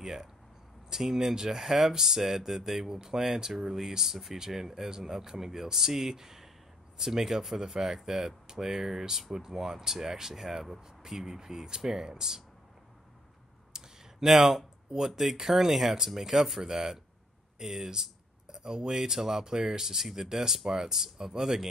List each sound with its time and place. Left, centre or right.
0.0 s speech: centre
13.7 s clicking: right
14.2 s speech: centre